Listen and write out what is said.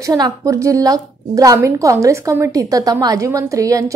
नागपूर जिल्हा ग्रामीण काँग्रेस कमिटी तथा माजी मंत्री यांच्या.